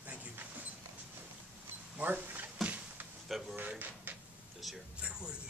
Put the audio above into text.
Thank you. Mark? February this year. February this